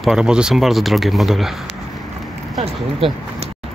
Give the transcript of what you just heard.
Parowozy są bardzo drogie modele. Tak, no.